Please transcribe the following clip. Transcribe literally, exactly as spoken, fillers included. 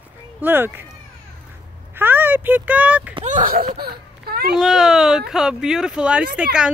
Look. Hi, peacock. Look how beautiful. Արի ստե։